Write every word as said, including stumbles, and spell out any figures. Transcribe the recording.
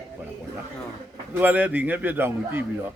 ခေါ်တာပေါ့ဗျာ။သူကလည်းဒီငှက်ပျစ်တောင်ကိုကြည့်ပြီးတော့။